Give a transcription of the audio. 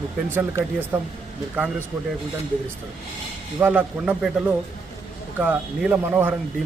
మీ పెన్షన్లు కట్ చేస్తాం, మీరు కాంగ్రెస్ కోటేయకుంటే అని బెదిరిస్తారు. ఇవాళ కొండంపేటలో ఒక నీల మనోహరన్.